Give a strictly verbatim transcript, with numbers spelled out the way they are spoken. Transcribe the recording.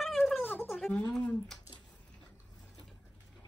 Mm.